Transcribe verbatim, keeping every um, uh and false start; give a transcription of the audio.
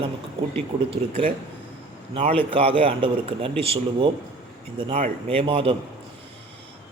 நமக்கு கூட்டி கொடுத்திருக்கிற நாளுக்காக ஆண்டவருக்கு நன்றி சொல்லுவோம். இந்த நாள் மே மாதம்.